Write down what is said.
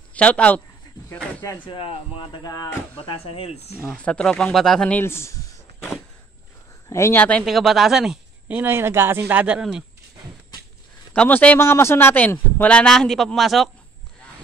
Shout out. Shout out yan sa mga taga Batasan Hills. Oh, sa tropang Batasan Hills. Ayun yata yung taga Batasan eh. Ayun oh, yung nag-aasintada ron eh. Kamusta yung mga mason natin? Wala na, hindi pa pumasok?